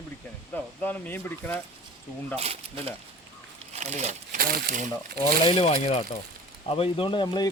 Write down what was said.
പിടിക്കാൻ ഇതാണ് മീൻ പിടിക്കണ ചൂണ്ട ഉണ്ടല്ലേ, കണ്ടില്ലേ? ഇതാണ് ചൂണ്ട, ഓൺലൈനിൽ വാങ്ങിയതാട്ടോ. അപ്പോൾ ഇതുകൊണ്ട് നമ്മൾ ഈ